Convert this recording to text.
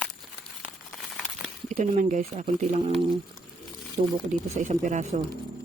Ito naman guys, kunti lang ang tubo ko dito sa isang piraso.